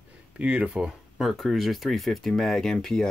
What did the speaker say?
Beautiful Mercruiser 350 mag MPI.